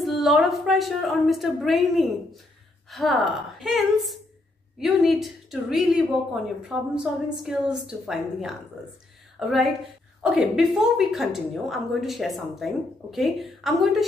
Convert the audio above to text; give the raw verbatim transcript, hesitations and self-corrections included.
A lot of pressure on Mister Brainy. Ha. Hence, you need to really work on your problem solving skills to find the answers. All right. Okay, before we continue, I'm going to share something. Okay, I'm going to